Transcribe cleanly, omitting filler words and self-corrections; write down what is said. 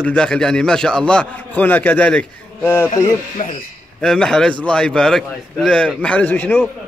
الداخل يعني ما شاء الله. خونا كذلك طيب محرز. محرز الله يبارك. محرز وشنو؟